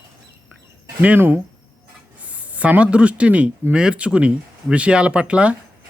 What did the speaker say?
నేను సమదృష్టిని నేర్చుకుని విషయాల పట్ల,